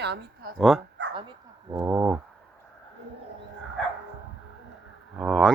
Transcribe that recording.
아미타. 어? 아미타. 어. 아,